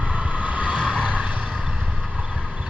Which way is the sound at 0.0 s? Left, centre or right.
Right.